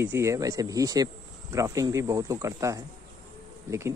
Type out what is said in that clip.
Easy है। वैसे V shape grafting भी बहुत लोग करता है, लेकिन।